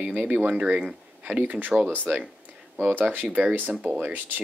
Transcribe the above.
You may be wondering, how do you control this thing? Well, it's actually very simple. There's two